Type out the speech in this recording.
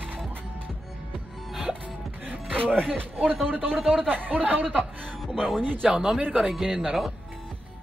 おい、折れた折れた折れた折れた折れた折れた。お前お兄ちゃんを舐めるからいけねえんだろ。